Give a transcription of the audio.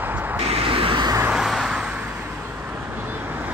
(no speech)